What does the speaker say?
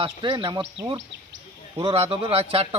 লাস্টে নেমতপুর পুরো রাত হবে, রাত 4টা।